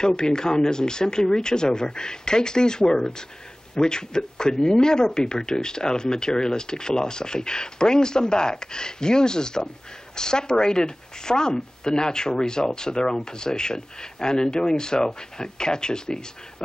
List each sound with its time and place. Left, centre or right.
0.0 s speech: centre